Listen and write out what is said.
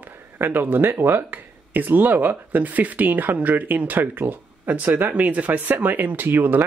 and on the network is lower than 1500 in total. And so that means if I set my MTU on the